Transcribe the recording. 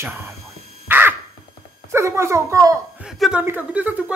Chambre. Ah! Ça, c'est quoi ça encore? Dieu t'a mis ça, c'est quoi?